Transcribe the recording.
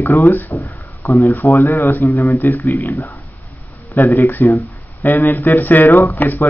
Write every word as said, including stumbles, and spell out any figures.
Cruz con el folder o simplemente escribiendo la dirección. En el tercero, que es por